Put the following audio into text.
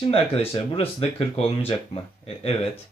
Şimdi arkadaşlar burası da 40 olmayacak mı? Evet.